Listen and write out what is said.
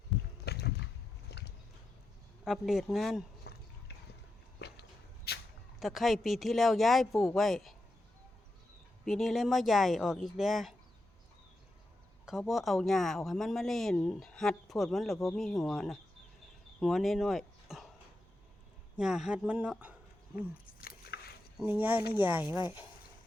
อัปเดตงาน ตะไคร้ปีที่แล้วย้ายปลูกไว้ ปีนี้เลยมาใหญ่ออกอีกแล้ว เขาบ่เอาหญ้าออกให้มันมาเล่น หัดโพดมันแล้วบ่มีหัวนะ หัวน้อยๆ หญ้าหัดมันเนาะ อันนี้ย้ายแล้วใหญ่ไว้